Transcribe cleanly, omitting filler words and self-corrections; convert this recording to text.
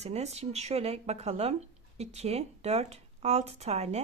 Şimdi şöyle bakalım. 2, 4, 6 tane.